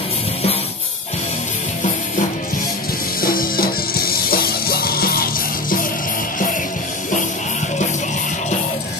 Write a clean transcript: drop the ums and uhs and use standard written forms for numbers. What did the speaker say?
(no speech)